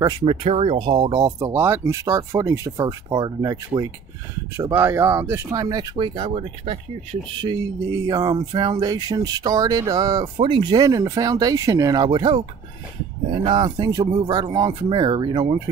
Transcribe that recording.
Fresh material hauled off the lot and start footings the first part of next week. So by this time next week, I would expect you should see the foundation started, footings in and the foundation in, I would hope. And things will move right along from there. You know, once we